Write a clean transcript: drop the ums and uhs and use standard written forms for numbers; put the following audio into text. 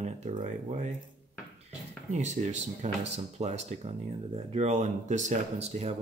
It the right way. You see there's some kind of some plastic on the end of that drill, and this happens to have